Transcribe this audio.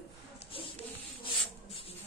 (no speech)